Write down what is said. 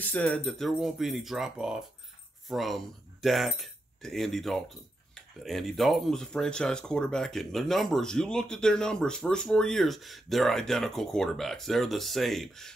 Said that there won't be any drop-off from Dak to Andy Dalton. That Andy Dalton was a franchise quarterback, and their numbers, you looked at their numbers, first 4 years, they're identical quarterbacks. They're the same.